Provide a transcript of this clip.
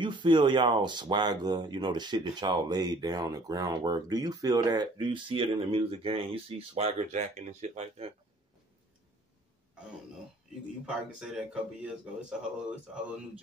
You feel y'all swagger, you know, the shit that y'all laid down, the groundwork. Do you feel that? Do you see it in the music game? You see swagger jacking and shit like that? I don't know. You probably could say that a couple years ago. It's a whole new